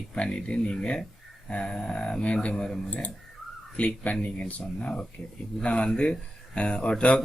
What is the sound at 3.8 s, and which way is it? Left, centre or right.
Speech, left.